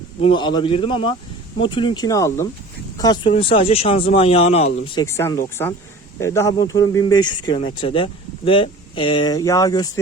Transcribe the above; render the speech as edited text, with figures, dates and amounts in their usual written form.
Bunu alabilirdim ama Motul'unkini aldım. Castrol'ün sadece şanzıman yağını aldım 80-90. Daha motorun 1500 kilometrede ve yağ gösteriyor.